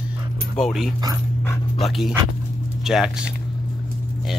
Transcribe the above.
With Bodie, Lucky, Jax,